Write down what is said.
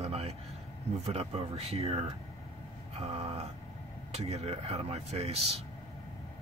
Then I move it up over here to get it out of my face.